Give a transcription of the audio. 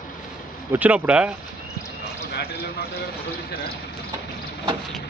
వచ్చినప్పుడా?